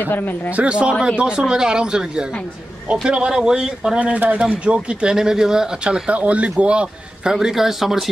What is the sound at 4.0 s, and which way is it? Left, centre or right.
Speech, right.